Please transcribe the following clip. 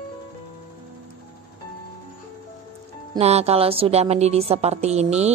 Nah, kalau sudah mendidih seperti ini,